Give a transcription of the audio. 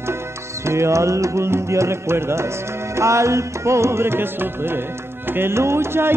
Si algún día recuerdas al pobre que sufre, que lucha.